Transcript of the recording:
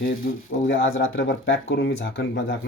हे उद्या आज रात्रभर पॅक करून मी झाकण.